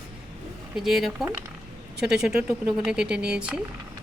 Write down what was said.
এই যে এরকম ছোট ছোট টুকরো করে কেটে নিয়েছি।